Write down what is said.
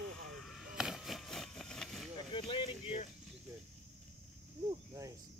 Got good landing gear. You're good. Woo, nice.